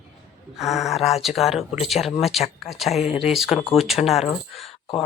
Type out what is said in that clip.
రాజుగారు పులి చర్మ చెక్క చైర్ వేసుకుని కూర్చున్నారు.